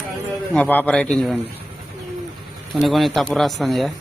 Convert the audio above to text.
మా పాప రైటింగ్ చూడండి, కొన్ని కొన్ని తప్పు రాస్తుంది.